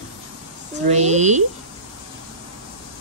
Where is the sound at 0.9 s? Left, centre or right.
Centre.